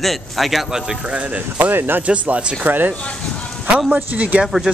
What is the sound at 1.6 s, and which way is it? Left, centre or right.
Speech, right.